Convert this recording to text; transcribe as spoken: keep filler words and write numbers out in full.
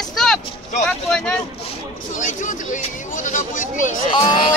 Стоп! Спокойно. Он идет, и его тогда будет меньше.